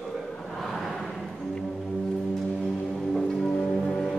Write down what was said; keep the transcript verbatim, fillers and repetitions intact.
Amen.